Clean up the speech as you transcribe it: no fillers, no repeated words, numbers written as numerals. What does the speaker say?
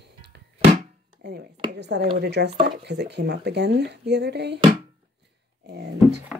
Anyways, I just thought I would address that because it came up again the other day. And